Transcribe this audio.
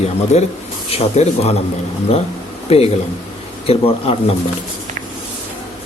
আমাদের 7-এর ঘ নাম্বার আমরা পেয়ে গেলাম। এরপর 8 নাম্বার।